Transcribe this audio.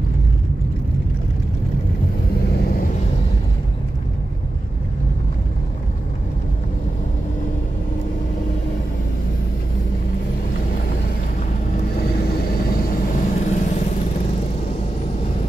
(no speech)